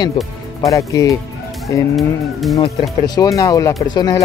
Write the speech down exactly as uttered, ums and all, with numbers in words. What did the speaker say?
Para que en nuestras personas o las personas de la